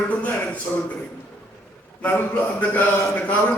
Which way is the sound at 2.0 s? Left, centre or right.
Left.